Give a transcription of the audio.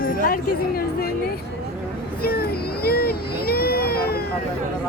Herkesin gözlerini.